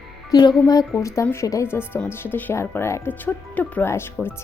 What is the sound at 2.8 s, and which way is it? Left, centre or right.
Speech, left.